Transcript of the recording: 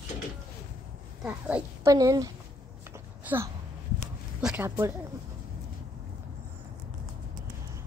That like button. So, let's get button.